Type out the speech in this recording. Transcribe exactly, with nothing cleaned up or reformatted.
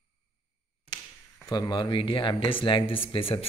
For more video updates like this, please subscribe.